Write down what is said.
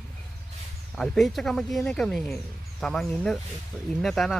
අල්පේච්ඡකම කියන එක මේ තමන් ඉන්න ඉන්න තැන.